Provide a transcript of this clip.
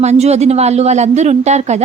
మంజు వదిన వాళ్ళు వాళ్ళందరూ ఉంటారు కదా.